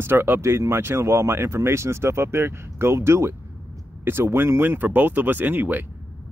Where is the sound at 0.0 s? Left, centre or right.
Right.